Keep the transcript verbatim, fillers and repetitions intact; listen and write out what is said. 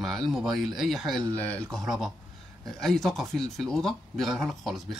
الموبايل، اي حاجة، ال- الكهرباء، اي طاقة في في الأوضة بيغيرها لك خالص.